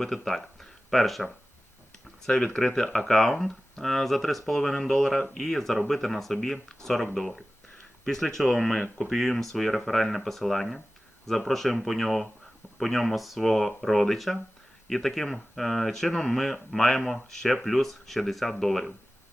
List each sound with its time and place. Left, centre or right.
0.0 s speech: centre